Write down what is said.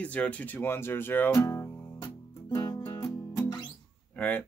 0 2 2 1 0 0. All right.